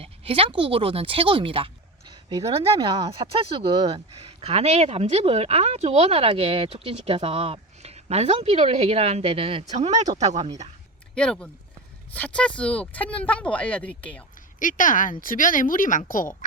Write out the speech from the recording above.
해장국으로는 최고입니다. 왜 그러냐면 사철쑥은 간의 담즙을 아주 원활하게 촉진시켜서 만성피로를 해결하는 데는 정말 좋다고 합니다. 여러분, 사철쑥 찾는 방법 알려드릴게요. 일단 주변에 물이 많고